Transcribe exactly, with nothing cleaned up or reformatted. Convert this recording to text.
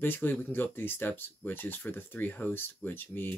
Basically, we can go up these steps, which is for the three hosts, which me,